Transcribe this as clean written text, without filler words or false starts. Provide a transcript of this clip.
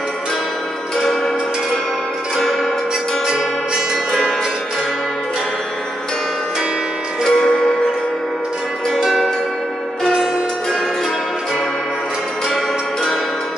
(no speech)